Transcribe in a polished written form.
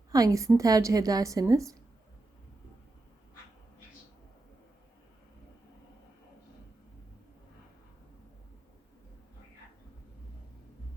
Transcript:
Hangisini tercih ederseniz.